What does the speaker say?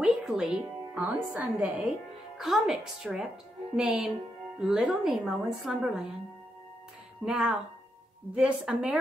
Weekly, on Sunday, comic strip named Little Nemo in Slumberland. Now, this